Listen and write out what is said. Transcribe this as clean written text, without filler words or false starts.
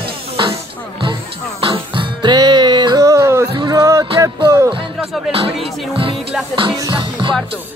3, 2, 1, tiempo. Entro sobre el free sin un mic, las skills las imparto.